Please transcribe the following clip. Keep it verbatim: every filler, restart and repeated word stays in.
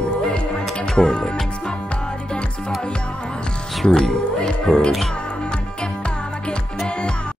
Toilet. Three. Purse.